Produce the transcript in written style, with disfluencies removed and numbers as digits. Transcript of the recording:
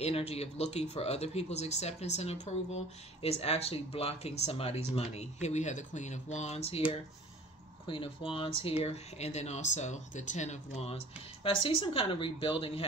Energy of looking for other people's acceptance and approval is actually blocking somebody's money. Here we have the Queen of Wands here, Queen of Wands here, and then also the Ten of Wands. I see some kind of rebuilding.